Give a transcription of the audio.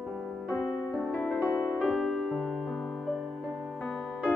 (no speech)